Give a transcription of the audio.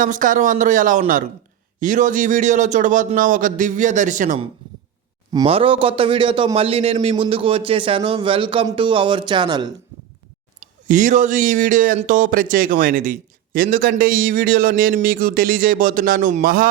నమస్కారం. అందరూ ఎలా ఉన్నారు? ఈరోజు ఈ వీడియోలో చూడబోతున్నాం ఒక దివ్య దర్శనం. మరో కొత్త వీడియోతో మళ్ళీ నేను మీ ముందుకు వచ్చేసాను. Welcome to our channel. ఈరోజు ఈ వీడియో ఎంతో ప్రత్యేకమైనది. ఎందుకంటే ఈ వీడియోలో నేను మీకు తెలియజేయబోతున్నాను మహా.